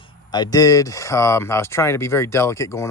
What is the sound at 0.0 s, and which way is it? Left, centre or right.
Speech, centre.